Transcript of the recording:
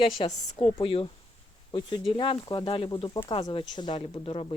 Я зараз скопую оцю ділянку, а далі буду показувати, що далі буду робити.